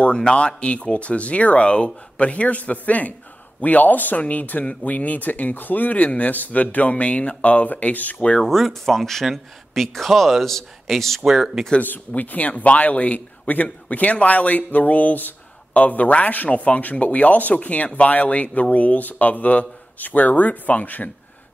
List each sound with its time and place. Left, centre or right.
0.2 s speech: left
8.4 s speech: centre
12.1 s speech: left